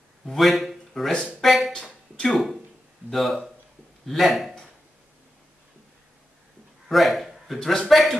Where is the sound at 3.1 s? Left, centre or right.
Centre.